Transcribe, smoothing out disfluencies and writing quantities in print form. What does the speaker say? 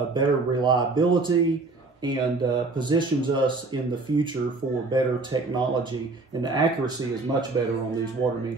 Better reliability, and positions us in the future for better technology, and the accuracy is much better on these water meters.